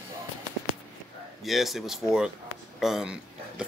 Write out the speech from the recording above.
Yes, it was for the